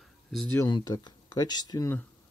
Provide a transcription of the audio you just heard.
Сделано так качественно.